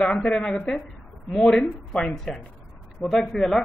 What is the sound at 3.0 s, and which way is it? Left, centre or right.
Speech, left.